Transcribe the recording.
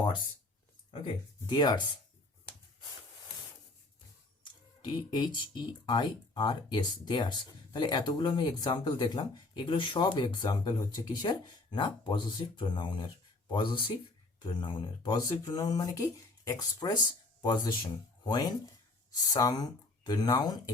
Ours, okay, theirs, THEIRS, theirs. তাহলে এতগুলো আমি এক্সাম্পল দেখলাম, এগুলো সব এক্সাম্পল হচ্ছে কিসের না পজেসিভ প্রোনাউনের। পজেসিভ প্রোনাউনের। পজেসিভ প্রোনাউন মানে কি? Express possession. When some pronoun.